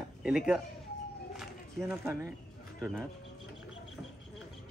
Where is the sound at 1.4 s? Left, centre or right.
Centre.